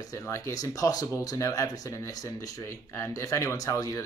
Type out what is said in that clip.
Like, it's impossible to know everything in this industry, and if anyone tells you that